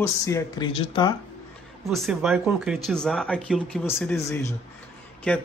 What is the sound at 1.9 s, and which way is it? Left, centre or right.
A man's voice, centre.